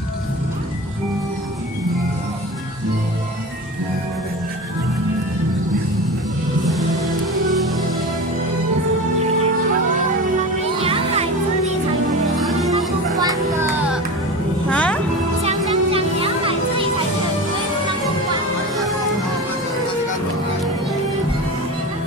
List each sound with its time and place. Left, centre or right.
6.6 s music: centre
10.8 s music: centre
13.2 s music: centre
15.4 s music: centre